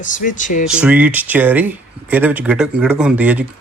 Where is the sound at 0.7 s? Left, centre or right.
Centre.